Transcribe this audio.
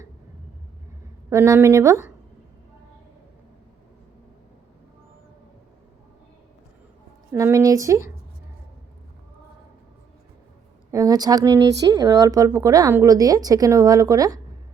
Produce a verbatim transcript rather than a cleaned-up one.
এবার নামিয়ে নেব। নামিয়ে নিয়েছি। এবার ছাঁকনি নিয়েছি। এবার অল্প অল্প করে আমগুলো দিয়ে ছেঁকে নেবো ভালো করে।